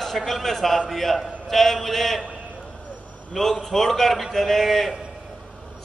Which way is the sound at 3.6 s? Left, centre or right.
Centre.